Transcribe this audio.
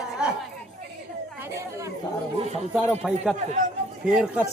సంసారం పైకత్తు పేరు.